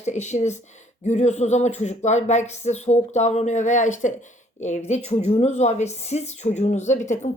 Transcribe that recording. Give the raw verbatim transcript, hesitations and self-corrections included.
İşte eşiniz görüyorsunuz ama çocuklar belki size soğuk davranıyor veya işte evde çocuğunuz var ve siz çocuğunuzda bir takım